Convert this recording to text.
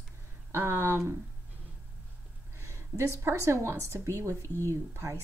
This person wants to be with you, Pisces.